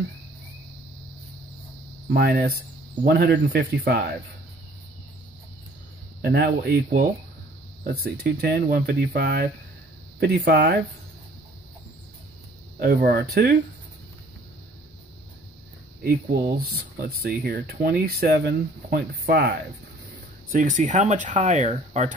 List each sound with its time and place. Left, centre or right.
2.0 s speech: right
6.2 s speech: right
12.7 s speech: right
16.0 s speech: right
20.8 s speech: right